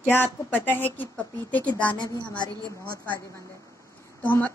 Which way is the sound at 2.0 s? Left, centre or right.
Left.